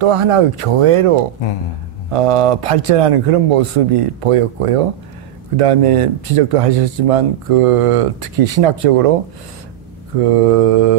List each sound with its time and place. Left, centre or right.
0.0 s speech: right
10.3 s mantra: right